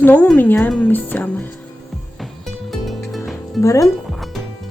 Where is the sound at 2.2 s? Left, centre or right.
Centre.